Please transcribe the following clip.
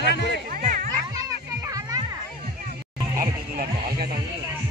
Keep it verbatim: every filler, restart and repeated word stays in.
अब खिच्नु हल्का।